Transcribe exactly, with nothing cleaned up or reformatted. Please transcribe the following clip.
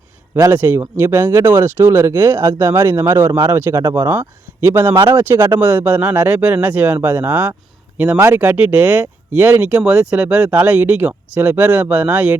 வேலை செய்வோம். இப்போ எங்ககிட்ட ஒரு ஸ்டூல் இருக்குது, அதுக்கு தகுந்த மாதிரி இந்த மாதிரி ஒரு மரம் வச்சு கட்ட போகிறோம். இப்போ இந்த மரம் வச்சு கட்டும்போது பார்த்தீங்கன்னா நிறைய பேர் என்ன செய்வாங்கன்னு பார்த்தீங்கன்னா, இந்த மாதிரி கட்டிட்டு ஏறி நிற்கும் போது சில பேர் தலை இடிக்கும், சில பேர் பார்த்தீங்கன்னா.